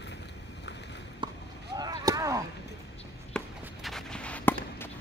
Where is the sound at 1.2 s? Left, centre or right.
Centre.